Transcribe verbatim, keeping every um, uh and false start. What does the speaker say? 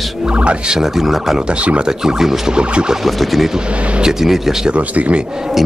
Άρχισαν να δίνουν απανωτά σήματα κινδύνου στο κομπιούτερ του αυτοκινήτου και την ίδια σχεδόν στιγμή η